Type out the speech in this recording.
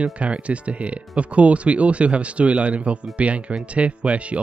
Of characters to hear. Of course, we also have a storyline involving Bianca and Tiff where she